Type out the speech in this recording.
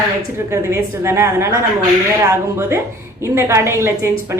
வச்சுட்டு இருக்கிறது வேஸ்ட்டு தானே. அதனால நம்ம 1 இயர் ஆகும்போது இந்த காடைகளை சேஞ்ச் பண்ணி.